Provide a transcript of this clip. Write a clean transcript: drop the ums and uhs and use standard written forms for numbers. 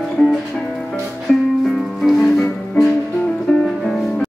(no speech)